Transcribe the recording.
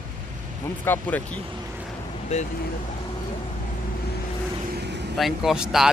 Vamos ficar por aqui. O desenho ainda tá aqui, ó. Tá encostado.